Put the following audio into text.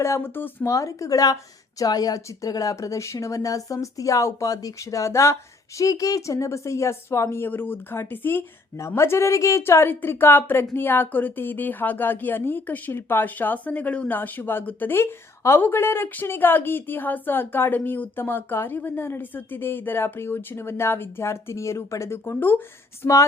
ಮತ್ತು ಸ್ಮಾರಕಗಳ ಛಾಯಾಚಿತ್ರಗಳ ಪ್ರದರ್ಶನವನ್ನು ಸಂಸ್ಥೆಯ ಉಪಾಧ್ಯಕ್ಷರಾದ ಶ್ರೀ ಕೆ ಚನ್ನಬಸಯ್ಯ ಸ್ವಾಮಿಯವರು ಉದ್ಘಾಟಿಸಿ, ನಮ್ಮ ಜನರಿಗೆ ಚಾರಿತ್ರಿಕ ಪ್ರಜ್ಞೆಯ ಕೊರತೆ ಇದೆ, ಹಾಗಾಗಿ ಅನೇಕ ಶಿಲ್ಪ ಶಾಸನಗಳು ನಾಶವಾಗುತ್ತದೆ. ಅವುಗಳ ರಕ್ಷಣೆಗಾಗಿ ಇತಿಹಾಸ ಅಕಾಡೆಮಿ ಉತ್ತಮ ಕಾರ್ಯವನ್ನ ನಡೆಸುತ್ತಿದೆ. ಇದರ ಪ್ರಯೋಜನವನ್ನ ವಿದ್ಯಾರ್ಥಿನಿಯರು ಪಡೆದುಕೊಂಡು ಸ್ಮಾರಕ.